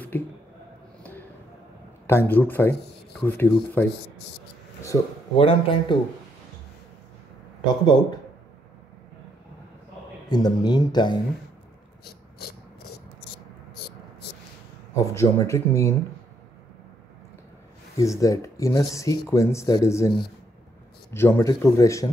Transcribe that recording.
Times root 5, 250 root 5. So what I'm trying to talk about in the meantime of geometric mean is that in a sequence that is in geometric progression,